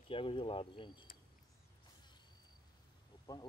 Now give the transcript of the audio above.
Que água gelada, gente. Opa.